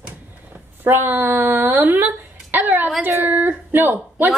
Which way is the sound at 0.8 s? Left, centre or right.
Right.